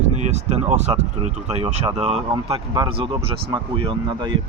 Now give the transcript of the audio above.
Jest ten osad, który tutaj osiada. On tak bardzo dobrze smakuje, on nadaje